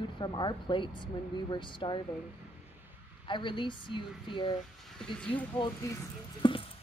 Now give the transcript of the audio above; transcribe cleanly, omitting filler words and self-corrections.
From our plates when we were starving. I release you, fear, because you hold these scenes.